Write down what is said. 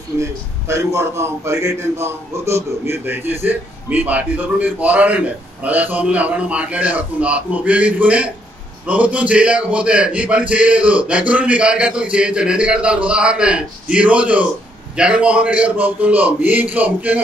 తరిమి కొడతాం, పరిగెట్టింతాం, వద్దొద్దు. మీరు దయచేసి మీ పార్టీ తరఫున మీరు పోరాడండి. ప్రజాస్వామ్యంలో ఎవరైనా మాట్లాడే హక్కు ఉంది, ఆ హక్కును ఉపయోగించుకుని ప్రభుత్వం చేయలేకపోతే ఈ పని చేయలేదు, దగ్గరుండి మీ కార్యకర్తలకు చేయించండి. ఎందుకంటే దానికి ఉదాహరణ ఈ రోజు జగన్మోహన్ రెడ్డి గారి ప్రభుత్వంలో మీ ఇంట్లో ముఖ్యంగా.